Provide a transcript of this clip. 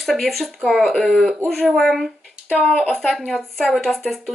Sobie wszystko użyłam. To ostatnio cały czas testuję.